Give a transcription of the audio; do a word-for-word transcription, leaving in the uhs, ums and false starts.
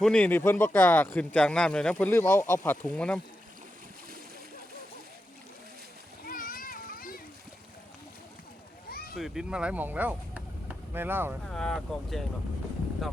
ผู้นี้นี่เพิ่นบ่กล้าขึ้นจากน้ำเลยนะเพิ่นลืมเอาเอาผ้าถุงมานำ ซื้อดินมาหลายหม่องแล้ว ในลาวนะ อ่ากองแจงเนาะ